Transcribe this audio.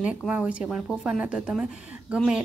નેકમાં હોય છે, પણ ફોફાના તો તમે ગમે.